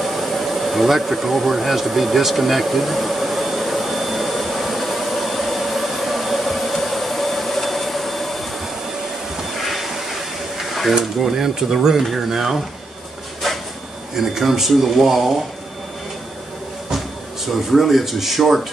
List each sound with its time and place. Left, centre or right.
0.0 s a sound: centre
9.4 s music: centre
10.6 s a sound: centre
11.0 s speech: centre
14.1 s speech: centre
17.5 s speech: centre